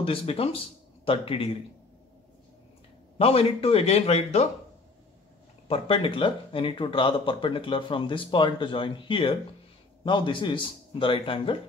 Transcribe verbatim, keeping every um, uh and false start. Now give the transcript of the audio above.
This becomes thirty degree. Now I need to again write the perpendicular. I need to draw the perpendicular from this point to join here. Now this is the right angle.